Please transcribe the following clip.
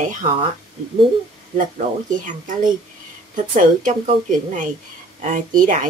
Họ muốn lật đổ chị Hằng Kali. Thật sự trong câu chuyện này, chị Đại.